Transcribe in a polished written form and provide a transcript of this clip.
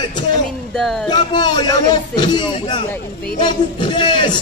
I mean, the slogan says it all, we are invading.